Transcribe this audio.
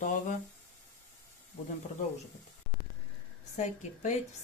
Готове. Будемо продовжувати. Все кипить.